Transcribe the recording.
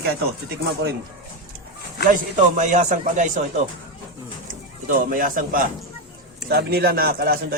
Ito, titikman ko rin. Guys, ito, may hasang pa guys. Oh, ito. Ito, may hasang pa. Sabi nila na kalason daw.